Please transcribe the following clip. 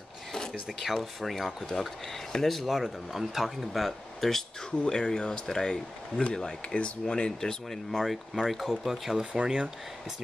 Is the California Aqueduct, and there's a lot of them. I'm talking about, there's two areas that I really like. There's one in Maricopa, California. It's